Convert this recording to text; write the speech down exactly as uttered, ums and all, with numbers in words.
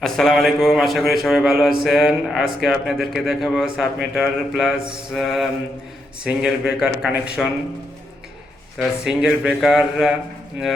আসসালামু আলাইকুম, আশা করি সবাই ভালো আছেন। আজকে আপনাদেরকে দেখাবো submeter plus single breaker connection. তো সিঙ্গেল ব্রেকার।